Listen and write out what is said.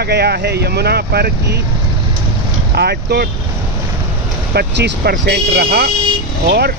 गया है यमुना पर कि आज तो 25% रहा और।